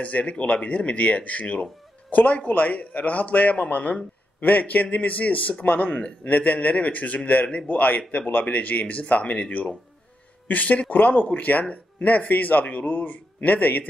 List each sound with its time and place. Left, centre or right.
0.0 s speech: left